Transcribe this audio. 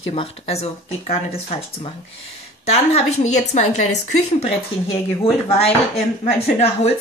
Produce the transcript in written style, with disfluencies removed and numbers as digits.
Gemacht. Also geht gar nicht, das falsch zu machen. Dann habe ich mir jetzt mal ein kleines Küchenbrettchen hergeholt, weil mein schöner Holz.